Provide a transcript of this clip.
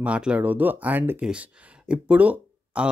మాట్లాడొద్దు. And case ఇప్పుడు.